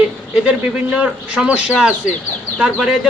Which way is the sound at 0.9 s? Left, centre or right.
Centre.